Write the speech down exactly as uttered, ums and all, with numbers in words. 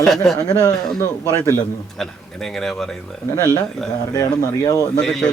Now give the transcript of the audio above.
അല്ല, അങ്ങനെ- അങ്ങനെ ഒന്നും പറയത്തില്ലെന്ന്. അല്ല, അങ്ങനെ എങ്ങനെയാ പറയുന്നത്? അങ്ങനെയല്ല, ഇതാരുടെയാണെന്ന് അറിയാവോ എന്നൊക്കെ.